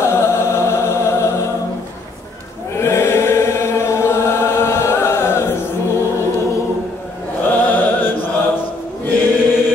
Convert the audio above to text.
Pelas tuas mãos.